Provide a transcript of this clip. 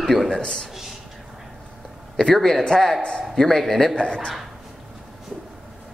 Doing this. If you're being attacked, you're making an impact.